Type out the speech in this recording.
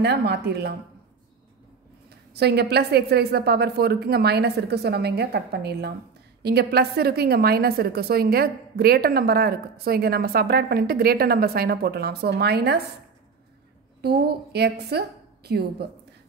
மாற்றிடலாம். ஸோ இங்கே plus x raise the power 4 இருக்குது, இங்கே மைனஸ் இருக்குது. ஸோ நம்ம இங்கே கட் பண்ணிடலாம். இங்கே ப்ளஸ் இருக்குது, இங்கே மைனஸ் இருக்குது. ஸோ இங்கே கிரேட்டர் நம்பராக இருக்குது. ஸோ இங்கே நம்ம சப்ராக்ட் பண்ணிவிட்டு கிரேட்டர் நம்பர் சைனாக போட்டலாம். So minus 2x cube.